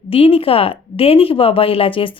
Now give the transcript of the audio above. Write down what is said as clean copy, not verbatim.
దీనికా? దేనికి బాబా ఇలా చేస్తు?